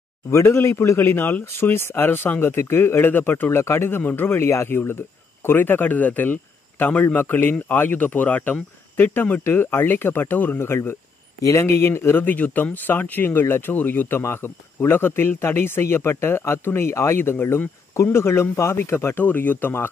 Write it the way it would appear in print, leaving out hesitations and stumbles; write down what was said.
விடுதலை புலிகளினால் சுவிஸ் அரசாங்கத்திற்கு எழுதப்பட்டுள்ள கடிதம் ஒன்று வெளியாகியுள்ளது. குறித்த கடிதத்தில் தமிழ் மக்களின் ஆயுத போராட்டம் திட்டமிட்டு அழைக்கப்பட்ட ஒரு நிகழ்வு. இலங்கையின் இறுதி யுத்தம் சாட்சியங்கள் அற்ற ஒரு யுத்தமாகும். உலகத்தில் தடை செய்யப்பட்ட அத்துணை ஆயுதங்களும் குண்டுகளும் பாவிக்கப்பட்ட ஒரு யுத்தமாகும்.